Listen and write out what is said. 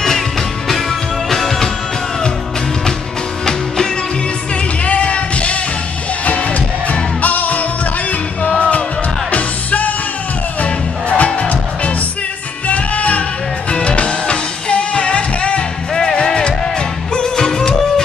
Can I hear you say yeah, yeah? All right. All right. So, sister, hey, hey, hey, ooh.